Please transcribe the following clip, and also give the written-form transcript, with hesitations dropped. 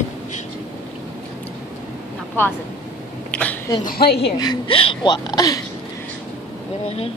Now pause it. There's light here. What?